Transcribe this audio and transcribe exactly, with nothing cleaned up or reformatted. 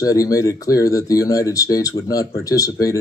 Said he made it clear that the United States would not participate.